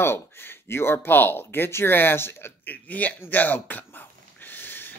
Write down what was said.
You are Paul. Get your ass. Yeah, no, come on.